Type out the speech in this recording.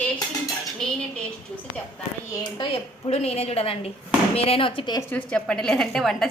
Tasting time, నేనే taste చూసి చెప్తాను ఏంటో. ఎప్పుడు నేనే చూడాలండి, మీరైనా వచ్చి టేస్ట్ చూసి చెప్పండి, లేదంటే వంట.